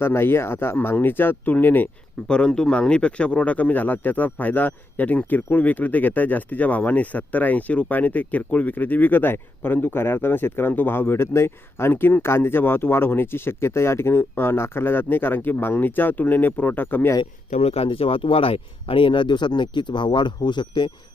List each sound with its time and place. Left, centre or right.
0.0 s speech: left
2.2 s speech: centre; by 17.2 s left
19.3 s speech: left